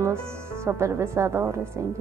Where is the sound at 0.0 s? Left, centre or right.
Right.